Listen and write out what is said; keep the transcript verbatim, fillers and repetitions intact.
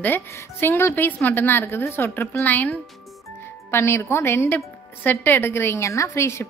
Single piece மட்டும்தான் இருக்குது. So triple nine பண்ணியிருக்கோம். ரெண்டு செட்டு எடுக்கிறீங்கன்னா ஃப்ரீ ஷிப்.